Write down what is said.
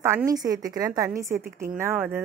தண்ணி சேர்த்துக்கிறேன். தண்ணி சேர்த்துக்கிட்டிங்கன்னா அது